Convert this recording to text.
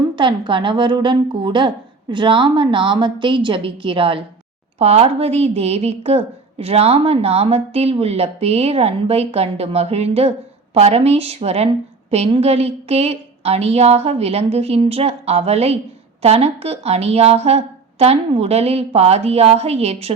தன் கணவருடன் கூட ராம நாமத்தை ஜபிக்கிறாள். பார்வதி தேவிக்கு ராம நாமத்தில் உள்ள பேரன்பைக் கண்டு மகிழ்ந்து பரமேஸ்வரன் பெண்களுக்கே அணியாக விளங்குகின்ற அவளை தனக்கு அணியாக தன் உடலில் பாதியாக ஏற்றுக்.